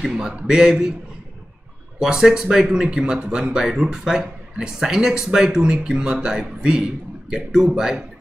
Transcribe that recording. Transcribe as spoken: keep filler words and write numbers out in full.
કિંમત બે આવી, cos x by ટુની કિંમત one by route five અને sine x by ટુની કિંમત આવી કે ટુ બાય.